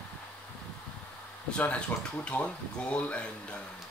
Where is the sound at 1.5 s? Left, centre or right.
Centre.